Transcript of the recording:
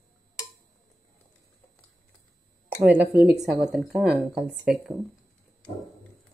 ಅವೆಲ್ಲ full mix ಆಗೋ ತನಕ ಕಲಿಸ್ಬೇಕು.